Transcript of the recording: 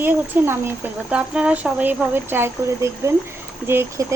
হচ্ছে নামিয়ে ফেলবো। তো আপনারা সবাই এভাবে ট্রাই করে দেখবেন যে খেতে।